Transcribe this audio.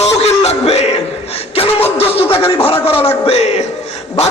উকিল লাগবে? কেন মধ্যস্থতাকারী ভাড়া করা লাগবে?